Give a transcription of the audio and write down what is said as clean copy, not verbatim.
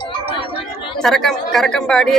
Karakambadi.